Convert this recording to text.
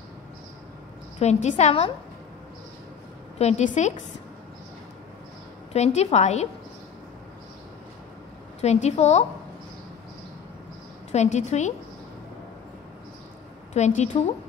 27, 26, 25, 24, 23, 22.